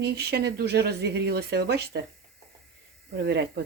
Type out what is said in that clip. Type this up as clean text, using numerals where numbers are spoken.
Ні, ще не дуже розігрілося, ви бачите? Провірять.